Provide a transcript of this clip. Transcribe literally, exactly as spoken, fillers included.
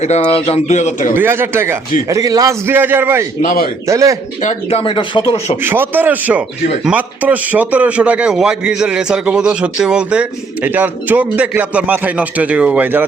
এটা যান দুই হাজার টাকা। দুই হাজার টাকা। জি। এটা কি লাস্ট দুই হাজার ভাই? না ভাই। তাহলে? একদম এটা সতেরোশো। সতেরোশো। জি ভাই। মাত্র সতেরোশো টাকায় white grizzle racer কবুতর। সত্যি বলতে এটার চোখ দেখলে আপনার মাথায় নষ্ট হয়ে যাবে ভাই, যারা।